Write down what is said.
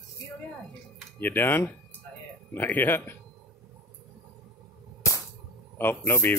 You done? Not yet. Not yet? Oh, no BB.